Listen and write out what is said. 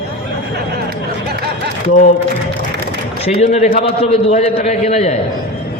তো সেই জন্য রেখা পাত্রকে 2000 টাকায় কেনা যায়।